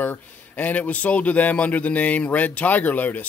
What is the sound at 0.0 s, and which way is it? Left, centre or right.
Speech, left.